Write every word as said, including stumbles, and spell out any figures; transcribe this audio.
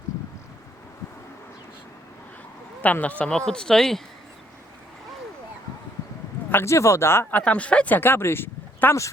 Tam nasz samochód stoi. A gdzie woda? A tam Szwecja, Gabryś. Tam Szwecja.